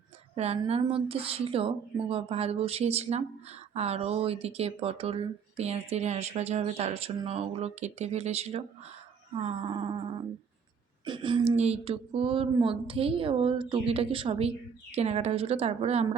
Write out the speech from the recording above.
রান্নার মধ্যে ছিল ভাত বসিয়েছিলাম, আর ও ওইদিকে পটল পেঁয়াজ দিয়ে ঢ্যাঁড়স ভাজা হবে তার জন্য ওগুলো কেটে ফেলেছিলো। এইটুকুর মধ্যেই ও টুকিটাকি সবই কেনাকাটা হয়েছিলো। তারপরে আমরা।